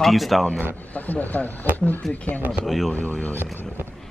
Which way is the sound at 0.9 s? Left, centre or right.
Left.